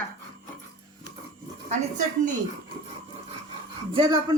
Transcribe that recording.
आणि चटणी जर आपण.